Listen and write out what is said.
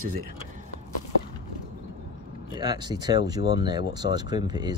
Is it? It actually tells you on there what size crimp it is.